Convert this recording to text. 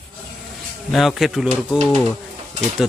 Nah oke dulurku, itu